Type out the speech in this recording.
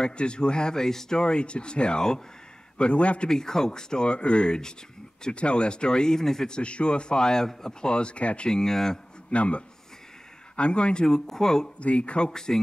Characters who have a story to tell, but who have to be coaxed or urged to tell their story, even if it's a surefire, applause-catching number. I'm going to quote the coaxing.